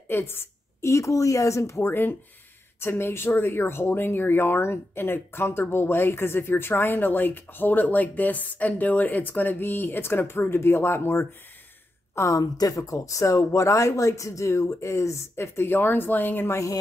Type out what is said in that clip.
It's equally as important to make sure that you're holding your yarn in a comfortable way, because if you're trying to like hold it like this and do it, it's going to prove to be a lot more difficult. So what I like to do is, if the yarn's laying in my hand,